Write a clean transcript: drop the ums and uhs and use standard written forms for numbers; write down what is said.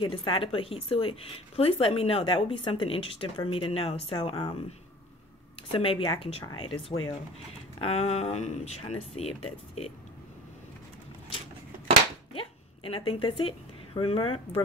Decide to put heat to it, please let me know. That would be something interesting for me to know. So maybe I can try it as well. Trying to see if that's it. Yeah, and I think that's it. Remember,